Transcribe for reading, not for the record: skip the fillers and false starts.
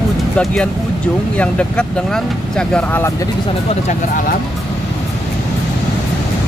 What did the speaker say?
Bagian ujung yang dekat dengan cagar alam. Jadi di sana itu ada cagar alam.